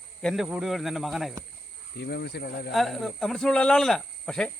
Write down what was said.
എന്റെ കൂടെ വരുന്ന എന്റെ മകനായത്. ടീം മെമ്പേഴ്സിലുള്ള എമർജൻസിയുള്ള ആളല്ല, പക്ഷേ.